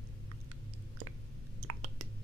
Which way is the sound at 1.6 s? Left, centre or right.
Right.